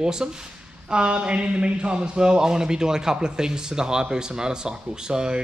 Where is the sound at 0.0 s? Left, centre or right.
Centre.